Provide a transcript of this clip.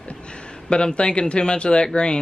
But I'm thinking too much of that green.